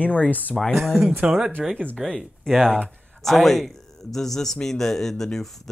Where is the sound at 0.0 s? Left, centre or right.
Left.